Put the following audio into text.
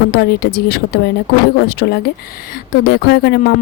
তো আর এটা জিজ্ঞেস করতে পারি না, খুবই কষ্ট লাগে। তো দেখো এখানে মামা।